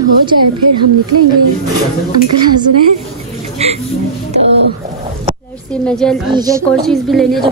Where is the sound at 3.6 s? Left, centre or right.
Right.